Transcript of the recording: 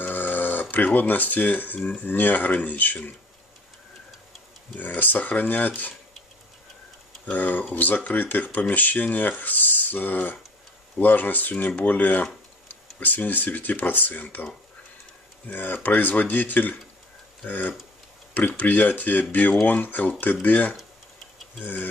Пригодности не ограничен. Сохранять в закрытых помещениях с влажностью не более 85%. Производитель предприятие Бион ЛТД.